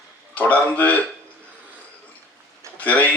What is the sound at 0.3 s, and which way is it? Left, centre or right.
Speech, centre.